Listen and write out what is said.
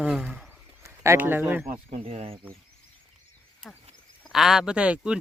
આટલા 4-5 કુંઢેરા. આ બધા.